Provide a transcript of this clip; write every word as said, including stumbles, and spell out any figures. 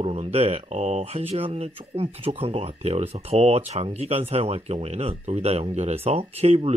그러는데 어, 한 시간은 조금 부족한 것 같아요. 그래서 더 장기간 사용할 경우에는 여기다 연결해서 케이블로.